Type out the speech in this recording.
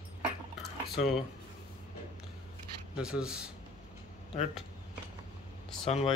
So this is it. Sunvisor.